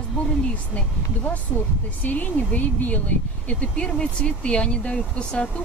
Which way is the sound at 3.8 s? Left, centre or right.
Centre.